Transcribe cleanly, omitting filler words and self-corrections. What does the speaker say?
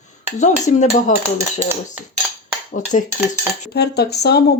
Зовсім небагато лишилося оцих кісточок. Тепер так само.